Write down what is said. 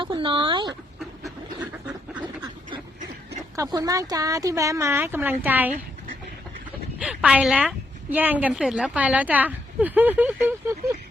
คุณน้อย ขอบคุณมากจ้าที่แวะมาให้กำลังใจ ไปแล้ว แย่งกันเสร็จแล้วไปแล้วจ้า